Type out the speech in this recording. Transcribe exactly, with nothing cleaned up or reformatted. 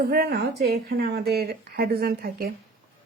ধরে নাও যে এখানে আমাদের হাইড্রোজেন থাকে।